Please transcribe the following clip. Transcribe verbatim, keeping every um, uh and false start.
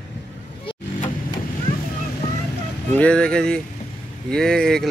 ये देखें जी, ये एक।